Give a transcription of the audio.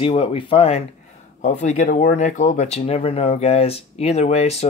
See what we find. Hopefully get a war nickel, but you never know, guys. Either way, so.